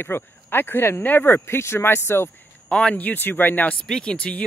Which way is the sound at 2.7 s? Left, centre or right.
Centre.